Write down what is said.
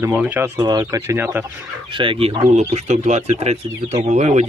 Немає часу, а каченята ще як їх було по штук 20-30 в тому виводі.